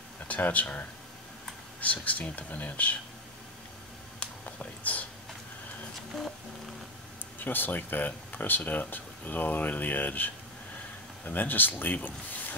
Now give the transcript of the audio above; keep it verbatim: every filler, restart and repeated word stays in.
Attach our sixteenth of an inch plates. Just like that. Press it out until it goes all the way to the edge, and then just leave them.